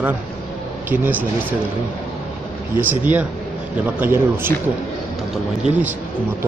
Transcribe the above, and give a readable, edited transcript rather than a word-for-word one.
Quién es la bestia del ring. Y ese día le va a callar el hocico tanto al Vangelis como a todos.